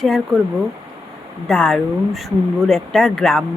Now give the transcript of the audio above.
Share করব দারুণ সুন্দর একটা গ্রাম।